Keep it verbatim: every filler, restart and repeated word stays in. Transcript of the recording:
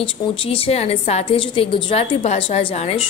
ઊંચી છે અને સાથે જ તે ગુજરાતી ભાષા જાણે છે.